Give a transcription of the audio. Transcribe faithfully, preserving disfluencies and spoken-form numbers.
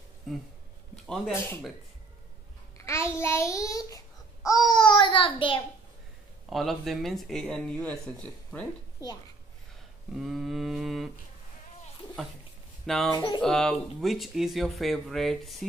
Mm. All the alphabets. I like all of them. All of them means A N U S H A, right? Yeah. Mm, okay. Now, uh, which is your favorite